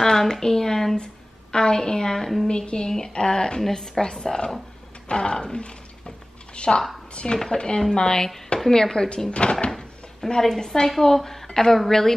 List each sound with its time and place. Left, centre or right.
0.0 s a woman's voice: centre
2.5 s a woman's voice: left
5.0 s a sound: left
7.5 s a woman's voice: left
9.3 s speech: left
9.7 s drawer open or close: centre
10.4 s a woman's voice: centre